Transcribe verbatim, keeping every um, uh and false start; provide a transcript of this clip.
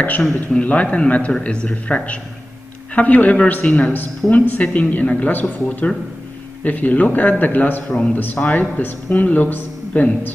Between light and matter is refraction. Have you ever seen a spoon sitting in a glass of water? If you look at the glass from the side, the spoon looks bent.